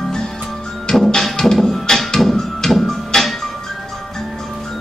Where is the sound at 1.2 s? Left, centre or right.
Centre.